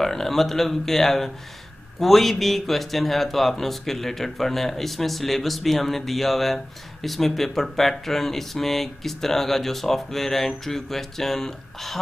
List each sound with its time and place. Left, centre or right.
0.0 s speech: centre